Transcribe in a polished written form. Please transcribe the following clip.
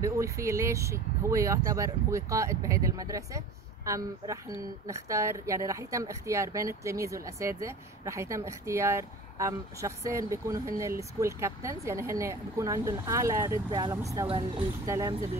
بيقول فيه ليش هو يعتبر انه هو قائد بهيدي المدرسة. رح نختار، يعني رح يتم اختيار بين التلاميذ والاساتذه، رح يتم اختيار شخصين بيكونوا هن ال school captains، يعني هن بيكون عندهم أعلى رتبه على مستوى التلامذه.